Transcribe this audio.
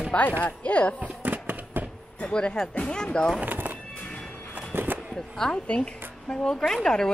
Buy that if it would have had the handle, because I think my little granddaughter